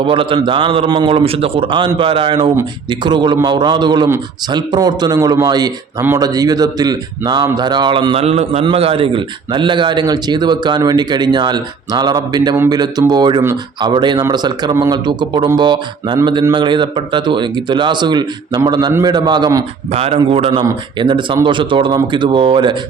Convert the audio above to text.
അതുപോലെ തന്നെ ദാനധർമ്മങ്ങളും വിശുദ്ധ ഖുർആൻ പാരായണവും ദിക്റുകളും ഔറാദുകളും സൽപ്രവർത്തനങ്ങളുമായി നമ്മുടെ ജീവിതത്തിൽ നാം ധാരാളം നന്മ കാര്യങ്ങൾ, നല്ല കാര്യങ്ങൾ ചെയ്തു വെക്കാൻ വേണ്ടി കഴിഞ്ഞാൽ നാളെ റബ്ബിന്റെ മുമ്പിലെത്തുമ്പോഴും അവിടെ നമ്മുടെ സൽക്കർമ്മങ്ങൾ തൂക്കപ്പെടുമ്പോൾ നന്മ തിന്മകൾ എഴുതപ്പെട്ട തുലാസുകൾ നമ്മുടെ നന്മയുടെ ഭാഗം ഭാരം കൂടണം. എന്നിട്ട് സന്തോഷത്തോടെ നമുക്കിതുപോലെ.